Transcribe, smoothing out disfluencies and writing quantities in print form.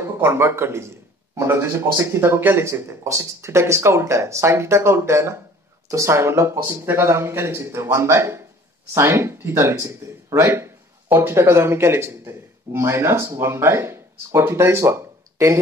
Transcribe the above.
को कन्वर्ट कर लीजिए, मतलब जैसे कोसेक थीटा को क्या लिख सकते हैं, कोसेक थीटा किसका उल्टा है, साइन थीटा का उल्टा है ना, तो साइन मतलब कोसेक थीटा का जगह में क्या लिख सकते हैं, 1 by sine theta लिख सकते हैं, right. Cot theta का जगह में क्या लिख सकते हैं, -1 by cot theta is what, tan।